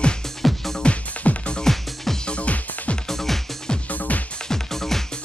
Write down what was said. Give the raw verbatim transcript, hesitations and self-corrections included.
(no speech)